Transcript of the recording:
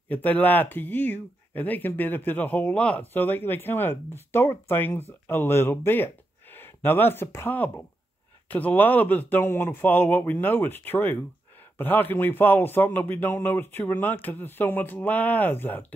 If they lie to you, and they can benefit a whole lot. So they kind of distort things a little bit. Now that's the problem, because a lot of us don't want to follow what we know is true. But how can we follow something that we don't know is true or not? Because there's so much lies out there.